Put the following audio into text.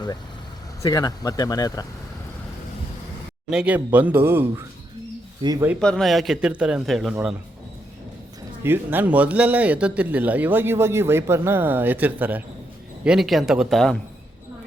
ಸಿಗೋಣ ಮತ್ತೆ ಮನೆ ಹತ್ರ. ಮನೆಗೆ ಬಂದು ಈ ವೈಪರ್ನ ಯಾಕೆ ಎತ್ತಿರ್ತಾರೆ ಅಂತ ಹೇಳು ನೋಡೋಣ. ನಾನು ಮೊದಲೆಲ್ಲ ಎತ್ತುತ್ತಿರಲಿಲ್ಲ, ಇವಾಗ ಇವಾಗ ಈ ವೈಪರ್ನ ಎತ್ತಿರ್ತಾರೆ. ಏನಕ್ಕೆ ಅಂತ ಗೊತ್ತಾ?